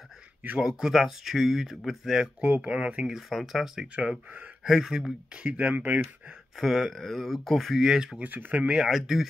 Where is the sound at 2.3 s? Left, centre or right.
Right.